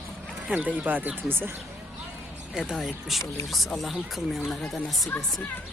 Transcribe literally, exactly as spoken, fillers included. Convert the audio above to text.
Hem de ibadetimizi eda etmiş oluyoruz. Allah'ım kılmayanlara da nasip etsin.